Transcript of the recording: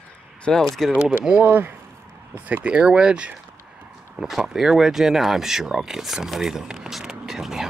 So now let's get it a little bit more. Let's take the air wedge. I'm gonna pop the air wedge in. Now I'm sure I'll get somebody to tell me how.